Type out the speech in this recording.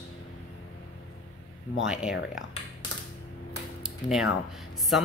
my area. Now, some